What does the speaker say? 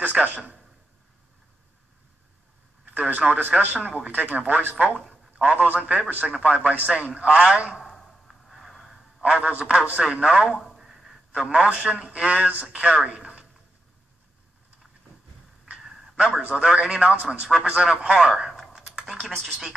Discussion. If there is no discussion, we'll be taking a voice vote. All those in favor signify by saying aye. All those opposed say no. The motion is carried. Members, are there any announcements? Representative Harr. Thank you, Mr. Speaker.